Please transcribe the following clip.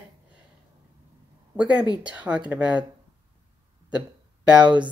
We're going to be talking about the